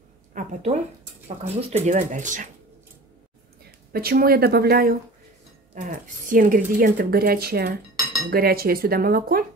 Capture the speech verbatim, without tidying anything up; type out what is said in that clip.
А потом покажу, что делать дальше. Почему я добавляю э, все ингредиенты в горячее, в горячее сюда молоко?